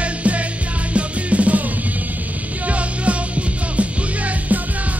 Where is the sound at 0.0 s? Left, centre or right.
Right.